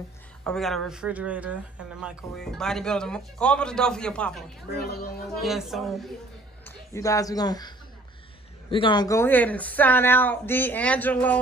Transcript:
Oh, we got a refrigerator and a microwave. Bodybuilder, go over the door for your papa. Yeah, so you guys, we're gonna go ahead and sign out. D'Angelo.